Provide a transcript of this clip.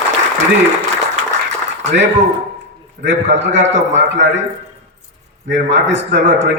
ఇది రేపు కలెక్టర్ గారితో మాట్లాడి నేను మాటిస్తున్నాను.